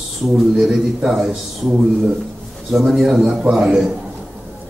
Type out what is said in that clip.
Sull'eredità e sulla maniera nella quale